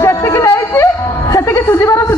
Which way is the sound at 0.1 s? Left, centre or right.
Left.